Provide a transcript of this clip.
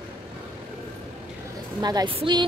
Bagay fri.